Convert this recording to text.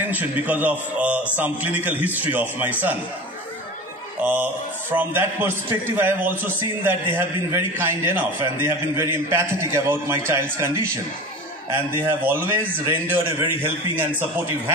Attention because of some clinical history of my son. From that perspective, I have also seen that they have been very kind enough and they have been very empathetic about my child's condition. And they have always rendered a very helping and supportive hand.